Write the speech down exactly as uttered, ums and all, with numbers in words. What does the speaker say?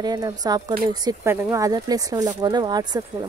நம்ம ஷாப்க்கு வந்து விசிட் பண்ணுங்கள். அதர் பிளேஸில் உள்ளவங்க வந்து வாட்ஸ்அப் மூலமாக.